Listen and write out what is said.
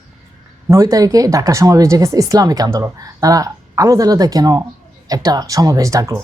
9 তারিখে ঢাকা সমাবেশ ডেকেছে ইসলামিক আন্দোলন। তারা আলাদা আলাদা কেন একটা সমাবেশ ডাকলো?